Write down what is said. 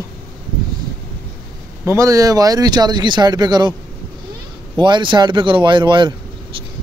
मोहम्मद, ये वायर भी चार्ज की साइड पे करो, वायर साइड पे करो, वायर वायर।